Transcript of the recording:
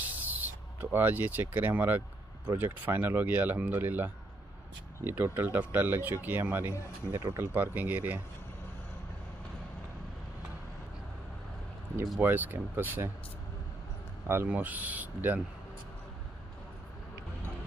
तो आज ये चेक करें, हमारा प्रोजेक्ट फाइनल हो गया अल्हम्दुलिल्लाह। ये total tough tile लग चुकी है हमारी, ये total parking area है, ये बॉयज़ कैंपस है, ऑलमोस्ट डन।